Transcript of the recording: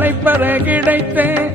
பெற கிடைத்த.